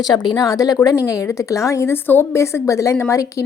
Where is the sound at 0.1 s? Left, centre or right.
Left.